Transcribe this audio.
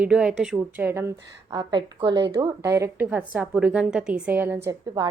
Video అయితే shoot చేయడం పెట్టుకోలేదు. డైరెక్ట్ ఫస్ట్ ఆ పురుగంతా తీసేయాలని చెప్పి.